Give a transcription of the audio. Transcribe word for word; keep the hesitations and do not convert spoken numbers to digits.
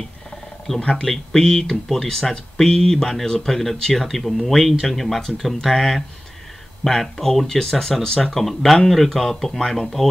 លំហាត់លេខពីរទំព័រទីសែសិបពីរបាទនៅសៀវភៅគណិតវិទ្យាថ្នាក់ទីប្រាំមួយអញ្ចឹងខ្ញុំបាទសង្ឃឹមថាបាទប្អូនជាសិស្សសិស្សសិស្សក៏មិនដឹងឬក៏ពុកម៉ែបងប្អូន។